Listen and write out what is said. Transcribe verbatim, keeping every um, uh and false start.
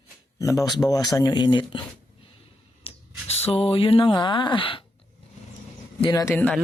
Nabawas-bawasan yung init. So, yun na nga. Di natin alam.